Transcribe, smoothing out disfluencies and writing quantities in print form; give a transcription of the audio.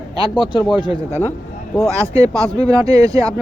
1 বছর বয়স হয়েছে, তাই না? তো আজকে এই পাঁচবিবির হাটে এসে আপনি